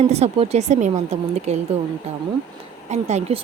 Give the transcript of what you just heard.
ఎంత సపోర్ట్ చేస్తే మేము అంత ముందుకు వెళ్తూ ఉంటాము. And thank you.